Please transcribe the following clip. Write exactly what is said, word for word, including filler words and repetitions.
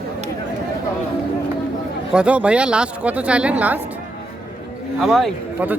কত ভাইয়া লাস্ট কত চাইলেন লাস্ট? ভাই। কত?